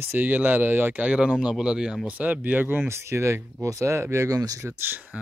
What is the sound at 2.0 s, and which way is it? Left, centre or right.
Speech, right.